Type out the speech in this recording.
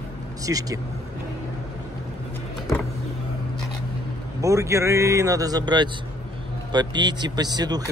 Сишки. Бургеры надо забрать. Попить и посидухи.